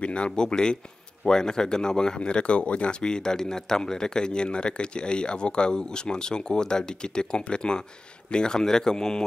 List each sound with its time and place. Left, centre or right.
0.0 s speech: left